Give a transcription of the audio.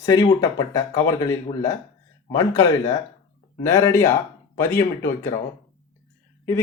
செறிவூட்டப்பட்ட கவர்களில் உள்ள மண் கலவையில் நேரடியாக பதியமிட்டு வைக்கிறோம். இது.